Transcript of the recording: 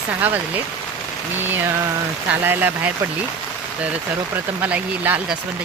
6 वाजले. मी चालायला बाहेर पडली. तर सर्वप्रथम मला ही लाल जास्वंद.